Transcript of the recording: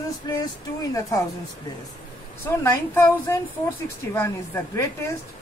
Place, 2 in the thousands place. So 9461 is the greatest.